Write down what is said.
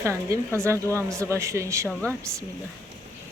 Efendim, pazar duamızı başlıyor inşallah. Bismillah.